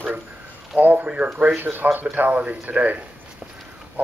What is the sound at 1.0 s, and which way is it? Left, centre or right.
Speech, right.